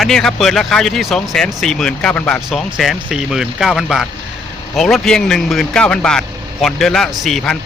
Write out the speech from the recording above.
อันนี้ครับเปิดราคาอยู่ที่ 249,000 บาท 249,000 บาท ออกรถเพียง 19,000 บาท ผ่อนเดือนละ